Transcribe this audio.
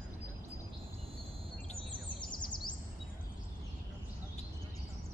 (no speech)